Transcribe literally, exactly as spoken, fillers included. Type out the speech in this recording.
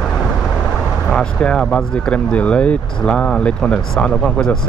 Acho que é a base de creme de leite, lá, leite condensado, alguma coisa assim.